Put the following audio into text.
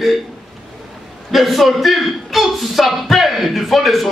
De sortir toute sa peine du fond de son